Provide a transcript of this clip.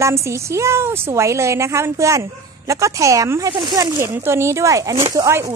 ลำสีเขียวสวยเลยนะคะเพื่อนๆแล้วก็แถมให้เพื่อนๆเห็นตัวนี้ด้วยอันนี้คืออ้อยอู